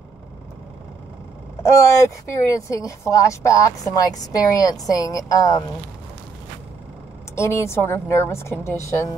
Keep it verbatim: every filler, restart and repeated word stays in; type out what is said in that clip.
Am I experiencing flashbacks? Am I experiencing, um, any sort of nervous conditions?